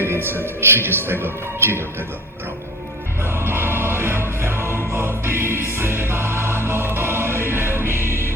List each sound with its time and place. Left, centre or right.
0.0 s a man's voice: right
3.2 s music: right